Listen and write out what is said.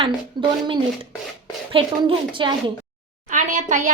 2 minute फेटून घ्यायचे आहे. आणि आता या.